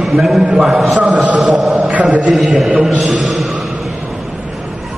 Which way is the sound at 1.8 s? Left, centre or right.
Right.